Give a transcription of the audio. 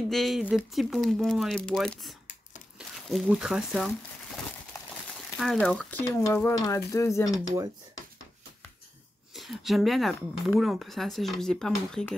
Des petits bonbons dans les boîtes. On goûtera ça. Alors, qui on va voir dans la deuxième boîte? J'aime bien la boule, ça je vous ai pas montré.